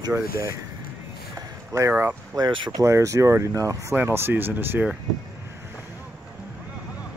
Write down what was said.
Enjoy the day. Layer up. Layers for players. You already know. Flannel season is here.